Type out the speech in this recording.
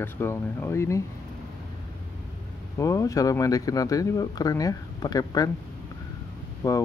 Scrollnya. Oh ini. Oh, cara mendekin rantainya juga keren ya, pakai pen. Wow.